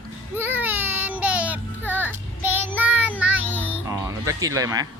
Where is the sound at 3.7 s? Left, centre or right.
Centre.